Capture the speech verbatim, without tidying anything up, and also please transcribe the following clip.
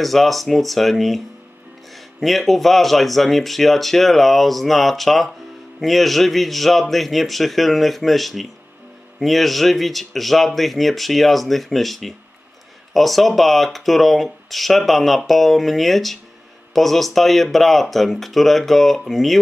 Zasmuceni. Nie uważać za nieprzyjaciela oznacza nie żywić żadnych nieprzychylnych myśli, nie żywić żadnych nieprzyjaznych myśli. Osoba, którą trzeba napomnieć, pozostaje bratem, którego miłość